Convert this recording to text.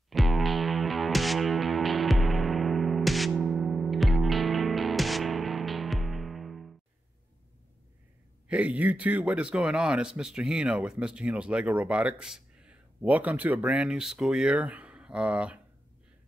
Hey YouTube, what is going on? It's Mr. Hino with Mr. Hino's LEGO Robotics. Welcome to a brand new school year.